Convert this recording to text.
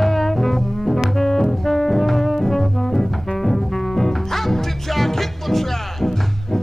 Hop the track, hit the track.